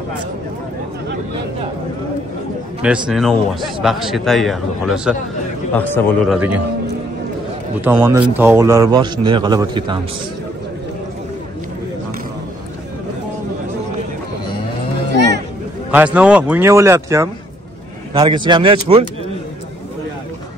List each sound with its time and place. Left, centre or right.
2.8 s a man's voice: centre
7.8 s a man's voice: centre
15.9 s a man's voice: centre